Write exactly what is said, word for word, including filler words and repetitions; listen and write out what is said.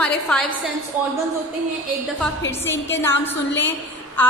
हमारे five sense organs होते हैं। एक दफ़ा फिर से इनके नाम सुन लें।